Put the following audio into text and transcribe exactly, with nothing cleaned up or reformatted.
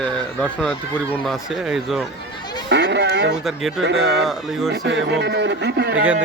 দর্শনার্থী পরিপূর্ণ আছে এই যে, এবং তার গেটও এটা ই করছে এবং এখান।